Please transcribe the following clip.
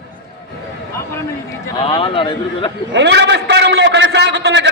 మూడవ స్థానంలో కొనసాగుతున్న.